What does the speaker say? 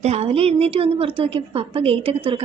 രാവിലെ എഴുന്നേറ്റ് വന്ന് പുറത്ത് നോക്കിയപ്പോൾ പപ്പ ഗേറ്റൊക്കെ തുറക്കാൻ.